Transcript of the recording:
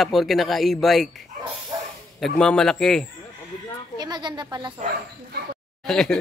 Porque naka e-bike. Nagmamalaki. Eh, maganda pala, sorry.